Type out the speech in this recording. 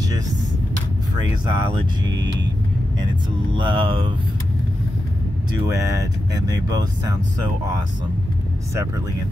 Phraseology, and it's a love duet, and they both sound so awesome separately and